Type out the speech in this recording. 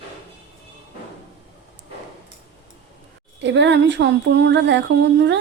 এবার আমি সম্পূর্ণটা দেখো বন্ধুরা।